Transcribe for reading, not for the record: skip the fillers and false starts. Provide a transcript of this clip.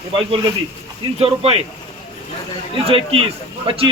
ये 22 बोलो जल्दी। 300 रुपये, 321, 25।